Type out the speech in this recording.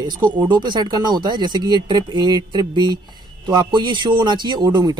इसको ओडो पे सेट करना होता है, जैसे कि ये trip A, trip B, तो आपको ये शो होना चाहिए ओडोमीटर।